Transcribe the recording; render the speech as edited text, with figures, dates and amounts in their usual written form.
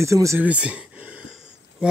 Etse mosebetsi.